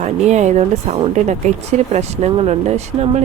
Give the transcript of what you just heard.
പനിയായതുകൊണ്ട് സൗണ്ടിനൊക്കെ ഇച്ചിരി പ്രശ്നങ്ങളുണ്ട്. പക്ഷെ നമ്മൾ